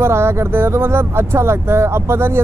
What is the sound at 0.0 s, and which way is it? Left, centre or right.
Speech, right.